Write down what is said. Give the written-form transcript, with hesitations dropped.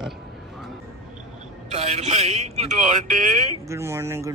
Tahir भाई, good morning. Good morning.